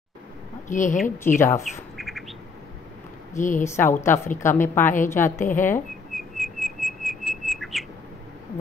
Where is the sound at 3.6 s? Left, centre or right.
Centre.